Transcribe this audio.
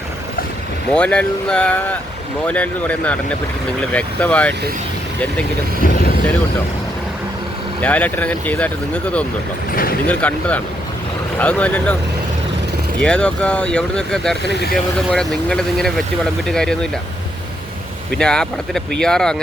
മോഹൻലാൽ എന്ന് പറയുന്ന നടനെ പറ്റി നിങ്ങൾ വ്യക്തമായിട്ട് എന്തെങ്കിലും തെളിവുണ്ടോ? ലാലേട്ടൻ അങ്ങനെ ചെയ്തതായിട്ട് നിങ്ങൾക്ക് തോന്നുന്നുണ്ടോ? നിങ്ങൾ കണ്ടതാണ്? അതൊന്നും അല്ലല്ലോ. ഏതൊക്കെ എവിടെ നിന്നൊക്കെ ദർശനം കിട്ടിയത് പോലെ നിങ്ങളിതിങ്ങനെ വെച്ച് വിളമ്പിട്ട് കാര്യമൊന്നുമില്ല. പിന്നെ ആ പടത്തിന്റെ PR അങ്ങനെ.